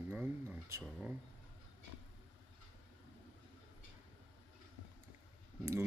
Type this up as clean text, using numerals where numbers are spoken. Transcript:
않죠. 눈.